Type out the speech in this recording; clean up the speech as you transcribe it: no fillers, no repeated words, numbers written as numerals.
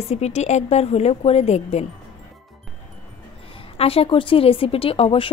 রেসিপিটি একবার হলেও করে দেখবেন। আশা করছি রেসিপিটি অবশ্যই।